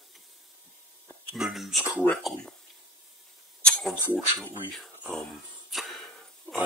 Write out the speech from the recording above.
the news correctly. Unfortunately, I